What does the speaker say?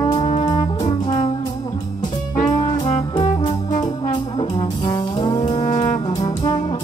(no speech)